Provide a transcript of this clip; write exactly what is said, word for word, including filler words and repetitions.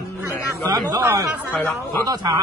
上唔到去，係啦，好多賊。